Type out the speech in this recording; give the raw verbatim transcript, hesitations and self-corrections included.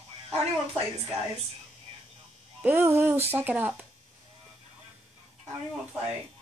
I don't even want to play this, guys. Boo-hoo, suck it up. I don't even want to play.